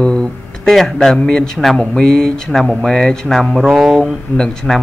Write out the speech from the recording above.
ផ្ទះដែលមានឆ្នាំមមី ឆ្នាំមមែ ឆ្នាំរោង និងឆ្នាំ